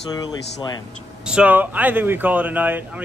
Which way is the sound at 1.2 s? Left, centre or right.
Centre.